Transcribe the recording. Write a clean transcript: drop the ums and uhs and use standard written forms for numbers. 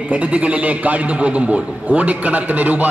കെടുതികളിലേക്ക് ആഴ്ന്നു പോകുമ്പോൾ കോടിക്കണക്കിന് രൂപ.